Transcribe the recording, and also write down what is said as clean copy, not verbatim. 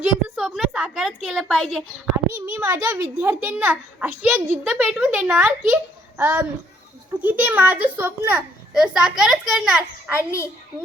गुरुजींचं स्वप्न साकारच केलं पाहिजे आणि मी माझ्या विद्यार्थ्यांना अशी एक जिद्द पेटवून देणार की ते माझं स्वप्न साकारच करणार आणि.